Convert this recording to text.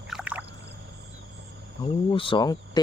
โอ้สองเต